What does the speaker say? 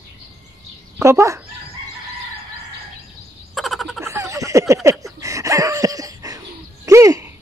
Kuha pa. Okay.